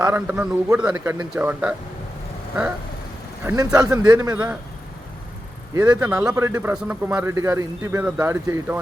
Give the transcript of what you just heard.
అంటున్నా, నువ్వు కూడా దాన్ని ఖండించావంట. ఖండించాల్సిన దేని మీద? ఏదైతే నల్లపరెడ్డి ప్రసన్న కుమార్ రెడ్డి గారి ఇంటి మీద దాడి చేయటం.